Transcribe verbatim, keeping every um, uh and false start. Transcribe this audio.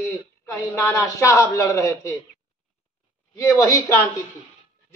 कहीं नाना साहब लड़ रहे थे। ये वही क्रांति थी।